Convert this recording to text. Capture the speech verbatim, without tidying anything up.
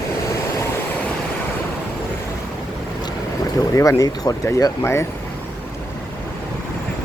มาดูที่วันนี้คนจะเยอะไหม